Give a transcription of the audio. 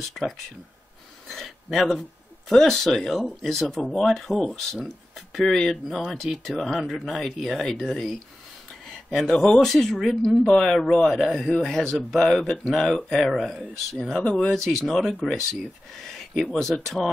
Destruction. Now the first seal is of a white horse in period 90 to 180 AD. And the horse is ridden by a rider who has a bow but no arrows. In other words, he's not aggressive. It was a time